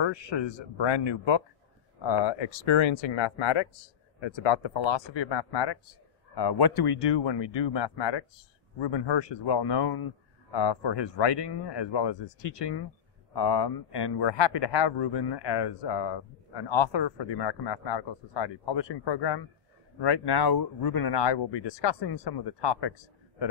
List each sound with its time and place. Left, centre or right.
0.0 s speech: left